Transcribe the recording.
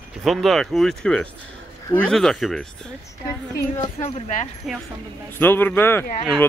Vandaag, hoe is het geweest? Hoe is de dag geweest? Goed, het ging wel snel voorbij. Heel snel voorbij. Snel voorbij? Ja. En wat